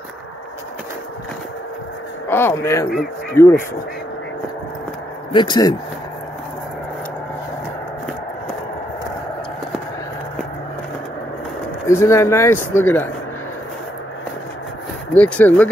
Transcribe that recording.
Oh man, looks beautiful. Nixon. Isn't that nice? Look at that. Nixon, look.